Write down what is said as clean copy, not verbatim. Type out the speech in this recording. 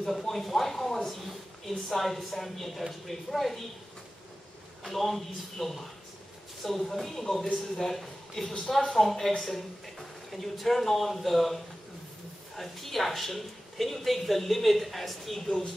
The point y comma z inside this ambient algebraic variety along these flow lines. So the meaning of this is that if you start from x and you turn on the t action, then you take the limit as t goes